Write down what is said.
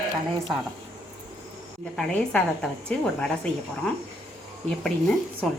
பழைய சாதம். இந்த பழைய சாதத்தை வச்சு ஒரு வடை செய்ய போகிறோம். எப்படின்னு சொல்கிறேன்.